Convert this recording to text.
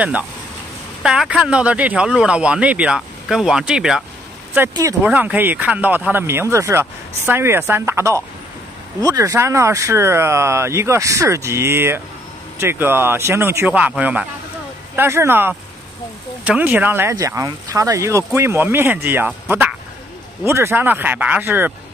的。大家看到的这条路呢，往那边跟往这边，在地图上可以看到它的名字是三月三大道。五指山呢是一个市级这个行政区划，朋友们。但是呢，整体上来讲，它的一个规模面积啊不大。五指山的海拔是。